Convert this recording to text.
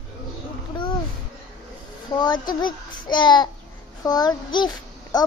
ఇప్పుడు fourth gift.